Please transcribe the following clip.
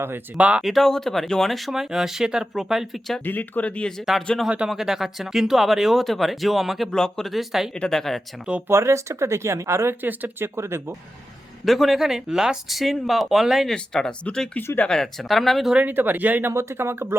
হয়েছে। বা এটাও হতে পারে যে অনেক সময় সে তার profile picture delete করে দিয়েছে, তার জন্য হয়তো আমাকে দেখাচ্ছে না। কিন্তু আবার এও হতে পারে যে ও আমাকে ব্লক করে দিয়েছে, তাই এটা দেখা যাচ্ছে না। তো পরের স্টেপটা দেখি, আমি আরো একটি স্টেপ চেক করে দেখবো। দেখুন, এখানে লাস্ট সিন বা অনলাইন স্ট্যাটাস দুটোই কিছুই দেখা যাচ্ছে না। তার মানে আমি ধরে নিতে পারি যে এই নম্বর থেকে আমাকে ব্লক।